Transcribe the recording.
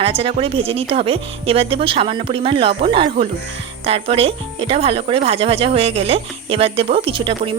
নাড়াচাড়া করে ভেজে নিতে হবে। এবার দেবো সামান্য পরিমাণ লবণ আর হলুদ। তারপরে এটা ভালো করে ভাজা ভাজা হয়ে গেলে এবার দেবো কিছুটা পরিমাণ।